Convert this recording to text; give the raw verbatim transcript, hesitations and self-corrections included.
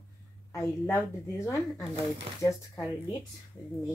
I loved this one and I just carried it with me.